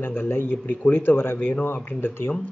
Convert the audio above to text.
தினங்களில் இப்படி குளித்து வர வேணும் அப்படின்றதையும்.